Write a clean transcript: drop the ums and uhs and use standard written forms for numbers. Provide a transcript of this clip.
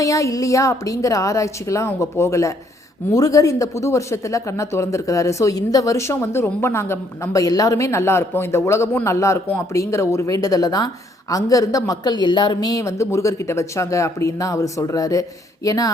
உண்மையா இல்லையா அப்படிங்கிற ஆராய்ச்சிக்கெல்லாம் அவங்க போகலை. முருகர் இந்த புது வருஷத்தில் கண்ணை திறந்துருக்கிறாரு. ஸோ இந்த வருஷம் வந்து ரொம்ப நம்ம எல்லாருமே நல்லா இருப்போம், இந்த உலகமும் நல்லா இருக்கும் அப்படிங்கிற ஒரு வேண்டுதலை தான் அங்கே இருந்த மக்கள் எல்லாருமே வந்து முருகர்கிட்ட வச்சாங்க அப்படின்னு தான் அவர் சொல்கிறாரு. ஏன்னா